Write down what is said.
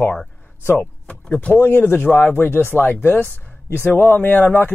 Car. So you're pulling into the driveway just like this. You say, well, man, I'm not